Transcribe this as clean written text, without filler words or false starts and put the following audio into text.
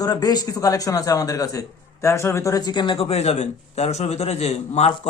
বেশ কিছু কালেকশন আছে আমাদের কাছে। 1300-র ভিতরে চিকেন নেকও পেয়ে যাবেন। 1300-র ভিতরে যে মার্ক।